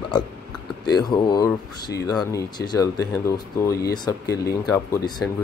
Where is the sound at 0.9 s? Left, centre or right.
Centre.